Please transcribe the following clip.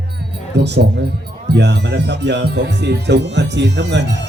ยกสองเลย ยามาแล้วครับยาของเสียจงอาชีพน้ำเงิน